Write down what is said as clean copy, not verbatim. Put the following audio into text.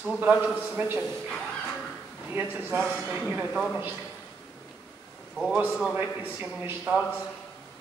Svu braću svećenike, dijecezanske i redovničke, bogoslove i sjemeništalce.